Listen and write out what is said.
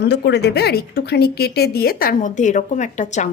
বন্ধ করে দেবে আর একটুখানি কেটে দিয়ে তার মধ্যে এরকম একটা।